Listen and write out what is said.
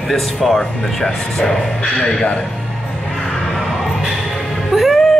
This far from the chest, so you know you got it. Woohoo!